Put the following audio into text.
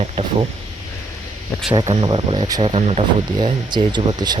একটা ফু, 151 বার পরে 151টা ফু দিয়ে যে যুবতীর সাথে।